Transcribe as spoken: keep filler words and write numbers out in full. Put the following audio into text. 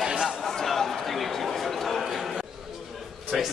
Takes.